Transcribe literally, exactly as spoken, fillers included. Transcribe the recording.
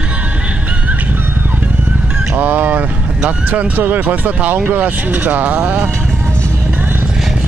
어, 낙천 쪽을 벌써 다 온 것 같습니다.